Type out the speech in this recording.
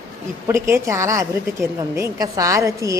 ఇప్పటికే చాలా అభివృద్ధి చెందింది. ఇంకా సార్ వచ్చి.